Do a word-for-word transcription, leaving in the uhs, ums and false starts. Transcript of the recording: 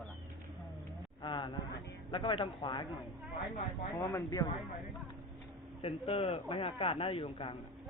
อ่าแล้วครับแล้วก็ไปทางขวาอีกหน่อย เพราะว่ามันเบี้ยวอยู่ center ไม่อากาศน่าจะอยู่ตรงกลางอะ